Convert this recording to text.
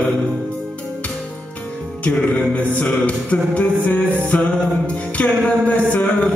Keleme sırtı. Keleme.